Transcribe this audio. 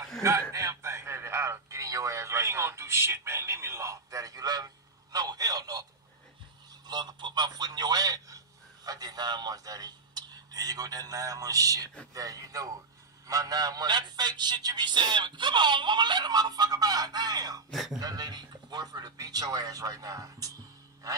Goddamn thing. Daddy, I'll get in your ass right now. You ain't gonna do shit, man. Leave me alone. Daddy, you love me? No, hell no. Love to put my foot in your ass. I did 9 months, Daddy. There you go, that 9 month shit. Daddy, you know it. My 9 months. That fake shit you be saying. Come on, woman, let a motherfucker by. Damn. That lady worth her to beat your ass right now. I